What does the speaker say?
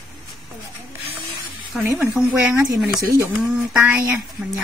Còn nếu mình không quen thì mình sử dụng tay nha, mình.